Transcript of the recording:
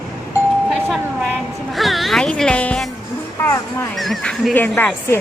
แฟชั่นแรงใช่ไหม ไอซ์แลนด์ ปากใหม่ เรียนแบบเสียง